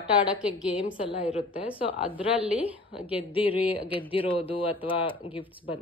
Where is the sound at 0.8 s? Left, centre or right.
Left.